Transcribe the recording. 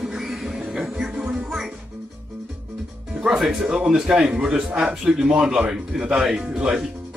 There you go. You're doing great. The graphics on this game were just absolutely mind-blowing in the day. It was like,